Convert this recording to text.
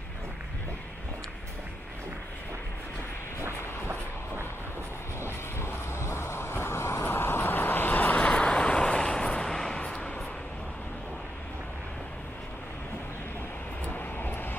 (no speech)